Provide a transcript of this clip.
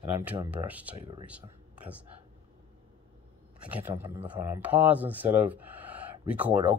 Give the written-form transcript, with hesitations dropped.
And I'm too embarrassed to tell you the reason, because I kept on putting the phone on pause instead of record.